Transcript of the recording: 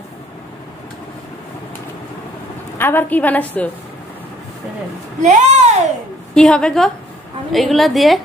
আবার কি বানাচ্ছো? কি হবে গো এইগুলা দিয়ে?